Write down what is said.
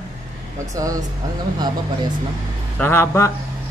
Pag sa, ano naman, haba, parehas lang. Sa haba.